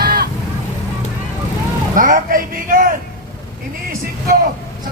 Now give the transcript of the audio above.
Mga kaibigan, iniisip ko sa